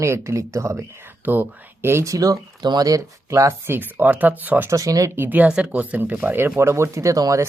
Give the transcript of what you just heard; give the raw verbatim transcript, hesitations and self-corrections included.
একটি লিখতে হবে। তো এই ছিল তোমাদের ক্লাস সিক্স, অর্থাৎ ষষ্ঠ শ্রেণীর ইতিহাসের কোশ্চেন পেপার। এর পরবর্তীতে তোমাদের।